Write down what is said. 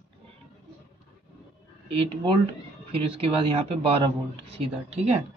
8 volt, फिर उसके बाद यहाँ पे 12 वोल्ट सीधा, ठीक है।